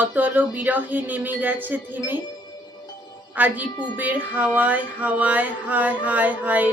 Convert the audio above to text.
অতল বিরহে নেমে গেছে থেমে। আজি পুবের হাওয়ায় হাওয়ায় হায় হায় হায়।